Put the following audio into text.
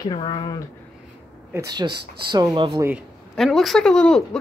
Around. It's just so lovely. And it looks like a little,